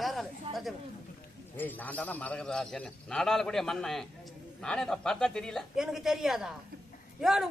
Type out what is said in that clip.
ஏய், நான் தானே மரகதராஜன், நாடாளக்கூடிய மன்னன். நானே தான் பார்த்தா தெரியல. எனக்கு தெரியாதா? ஏழு.